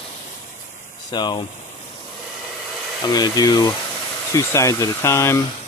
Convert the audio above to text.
So I'm going to do two sides at a time.